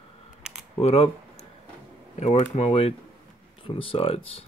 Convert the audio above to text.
Pull it up and work my way from the sides.